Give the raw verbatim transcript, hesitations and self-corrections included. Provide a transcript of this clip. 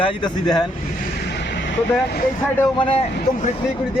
দিতেছি দেখেন। তো দেখেন, এই সাইডেও মানে কমপ্লিটলি করে।